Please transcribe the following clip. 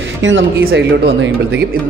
ഇനി നമുക്ക് ഈ സൈഡിലോട്ട് വന്നു കഴിയുമ്പോഴത്തേക്കും ഇത്